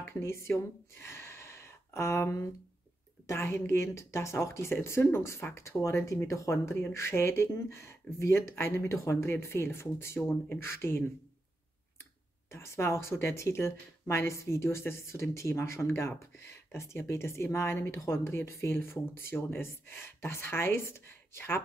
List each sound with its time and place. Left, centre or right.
0.1 s speech: left
12.4 s speech: left